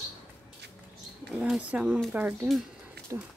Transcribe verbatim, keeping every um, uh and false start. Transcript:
এয়া হৈছে আমাৰ গাৰ্ডেন। তো।